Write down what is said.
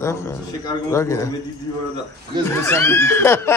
შენ კარგ მე დიდი ვარ და დღეს მესამე.